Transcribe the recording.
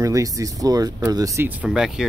Release these floors or the seats from back here.